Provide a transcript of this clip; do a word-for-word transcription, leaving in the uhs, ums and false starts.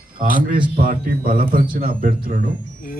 Congress party బలపరిచిన అభ్యర్థులను.